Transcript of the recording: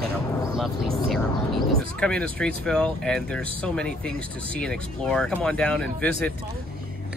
A lovely ceremony. Just come into Streetsville, and there's so many things to see and explore. Come on down and visit.